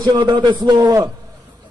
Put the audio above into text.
Надати слово.